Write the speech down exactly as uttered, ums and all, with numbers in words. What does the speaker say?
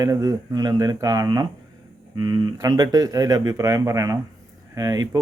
ഇത് നിങ്ങൾ എന്തായാലും കാണണം. ഉം, കണ്ടിട്ട് അതിന്റെ അഭിപ്രായം പറയണം. ഇപ്പോൾ.